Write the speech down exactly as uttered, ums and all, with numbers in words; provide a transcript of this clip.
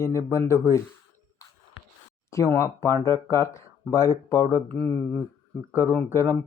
येणे बंद होईल. किंवा पांढरा कात बारीक पावडर करून गरम.